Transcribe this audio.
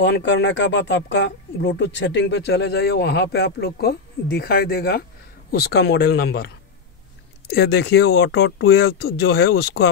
On करने के बाद आपका ब्लूटूथ सेटिंग पे चले जाइए, वहाँ पे आप लोग को दिखाई देगा उसका मॉडल नंबर। ये देखिए ऑटो 12 जो है उसको।